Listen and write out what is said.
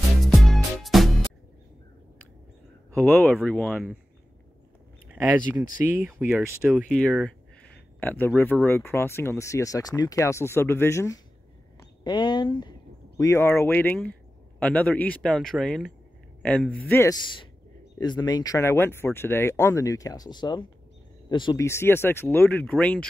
Hello everyone. As you can see, we are still here at the River Road crossing on the CSX Newcastle subdivision, and we are awaiting another eastbound train, and this is the main train I went for today on the Newcastle sub. This will be CSX loaded grain.